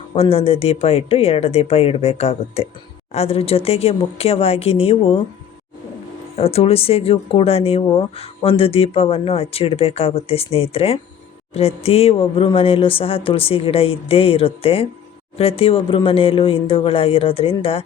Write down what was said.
ಒಂದೊಂದು ದೀಪ ಇಟ್ಟು ಎರಡು ದೀಪ ಇಡಬೇಕಾಗುತ್ತೆ. ಅದ್ರ ಜೊತೆಗೆ ಮುಖ್ಯವಾಗಿ ನೀವು ತುಳಸಿಗೂ ಕೂಡ ನೀವು ಒಂದು ದೀಪವನ್ನು ಹಚ್ಚಿಡಬೇಕಾಗುತ್ತೆ ಸ್ನೇಹಿತರೆ. ಪ್ರತಿ ಒಬ್ಬರ ಮನೆಯಲ್ಲೂ ಸಹ ತುಳಸಿ ಗಿಡ ಇದ್ದೇ ಇರುತ್ತೆ. ಪ್ರತಿಯೊಬ್ಬರ ಮನೆಯಲ್ಲೂ ಹಿಂದೂಗಳಾಗಿರೋದ್ರಿಂದ.